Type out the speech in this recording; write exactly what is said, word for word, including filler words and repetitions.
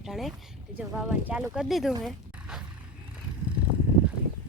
ટાણે તો જો વાવવાનું ચાલુ કરી દીધું હે.